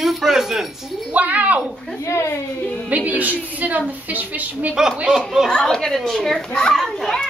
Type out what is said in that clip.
New presents. Wow! Yay! Maybe you should sit on the fish, fish, make a wish, and I'll get a chair for Santa.